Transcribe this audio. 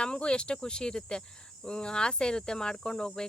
ನಮಗೂ ಎಷ್ಟು ಖುಷಿ ಇರುತ್ತೆ, ಆಸೆ ಇರುತ್ತೆ ಮಾಡ್ಕೊಂಡು ಹೋಗ್ಬೇಕು.